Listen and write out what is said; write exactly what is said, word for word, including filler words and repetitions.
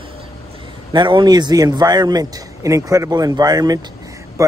Not only is the environment an incredible environment, but